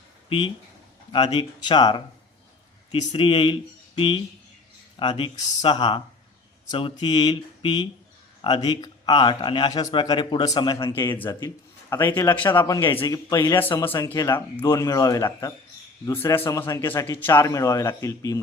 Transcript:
P अधिक 4, तिसरी येईल पी अधिक 6, चौथी येईल पी अधिक 8 आणि अशाच प्रकारे पुढं समसंख्या येत जातील. आता इथे लक्षात आपण घ्यायचं की पहिल्या समसंख्येला 2 मिळवावे लागतात, दुसऱ्या समसंख्येसाठी 4 मिळवावे लागतील पी.